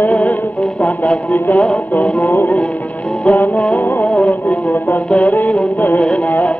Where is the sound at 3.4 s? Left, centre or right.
Left.